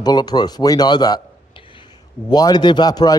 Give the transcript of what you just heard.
Bulletproof. We know that. Why did the evaporator